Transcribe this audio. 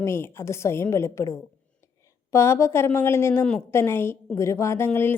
അത് സ്വയം വെളിപ്പെടൂ. പാപകർമ്മങ്ങളിൽ നിന്നും മുക്തനായി ഗുരുപാദങ്ങളിൽ.